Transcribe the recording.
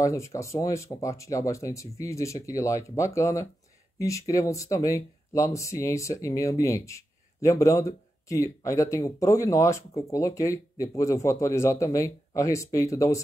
As notificações, compartilhar bastante esse vídeo, deixa aquele like bacana e inscrevam-se também lá no Ciência e Meio Ambiente. Lembrando que ainda tem o prognóstico que eu coloquei, depois eu vou atualizar também a respeito da